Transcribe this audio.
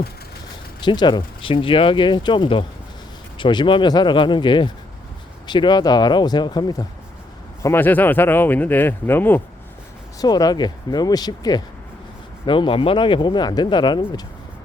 진짜로 진지하게 좀 더 조심하며 살아가는 게 필요하다라고 생각합니다. 험한 세상을 살아가고 있는데 너무 수월하게, 너무 쉽게, 너무 만만하게 보면 안 된다라는 거죠.